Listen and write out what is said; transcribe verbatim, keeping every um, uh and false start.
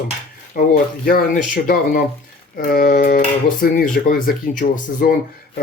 От, я нещодавно е, восени, вже коли закінчував сезон,